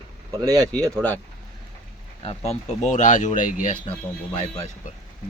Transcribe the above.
પલળ્યા છીએ થોડાક. આ પંપ બહુ રાહ જોડાઈ ગેસના પંપ બાયપાસ ઉપર.